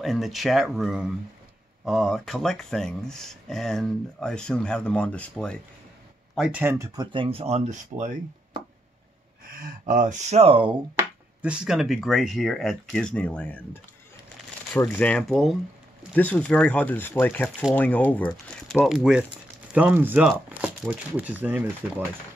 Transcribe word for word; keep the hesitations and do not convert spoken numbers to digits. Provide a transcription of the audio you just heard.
In the chat room uh, collect things and I assume have them on display. I tend to put things on display. Uh, so this is gonna be great here at Gizneyland. For example, this was very hard to display, kept falling over, but with Thumbs Up, which, which is the name of this device.